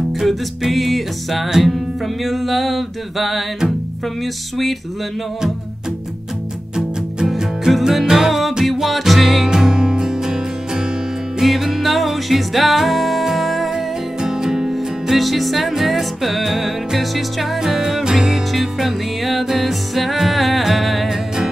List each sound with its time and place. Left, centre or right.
0.2 s music: centre
7.8 s music: centre
9.5 s music: centre